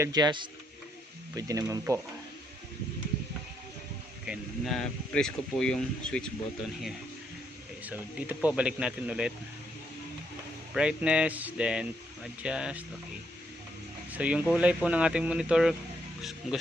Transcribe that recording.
Adjust, pwede naman po. Okay, na press ko po yung switch button here. Okay, so dito po balik natin ulit. Brightness, then adjust. Okay. So yung kulay po ng ating monitor, gusto